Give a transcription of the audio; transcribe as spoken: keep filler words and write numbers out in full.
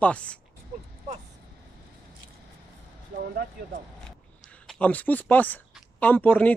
Pas. Spun pas. Și la un moment dat eu dau. Am spus pas, am pornit.